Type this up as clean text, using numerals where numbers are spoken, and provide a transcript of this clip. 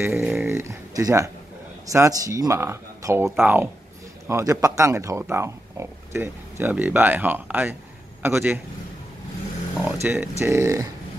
这啥？沙琪玛土豆，哦，这北港的土豆，哦，这袂歹吼，啊，阁这，哦，这。